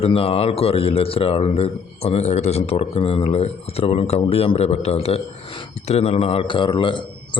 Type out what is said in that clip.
വരുന്ന ആൾക്കും അറിയില്ല എത്ര ആളുണ്ട് വന്ന് ഏകദേശം തുറക്കുന്നതെന്നുള്ളത്. അത്ര പോലും കൗണ്ട് ചെയ്യാൻ വരെ പറ്റാത്ത ഇത്രയും നല്ലോണം ആൾക്കാരുള്ള.